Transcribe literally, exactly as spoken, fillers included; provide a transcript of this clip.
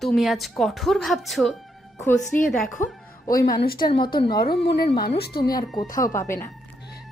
তুমি আজ কঠোর ভাবছো, খোঁজ নিয়ে দেখো, ওই মানুষটার মতো নরম মনের মানুষ তুমি আর কোথাও পাবে না।